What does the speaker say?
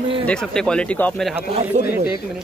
देख सकते हैं क्वालिटी को आप मेरे हाथों में। एक मिनट, एक मिनट।